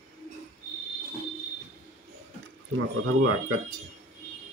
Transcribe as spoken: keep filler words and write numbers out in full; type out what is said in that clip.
তোমার কথাগুলো আটকাচ্ছে।